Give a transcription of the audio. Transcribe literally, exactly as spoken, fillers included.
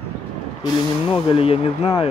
Или немного ли, я не знаю.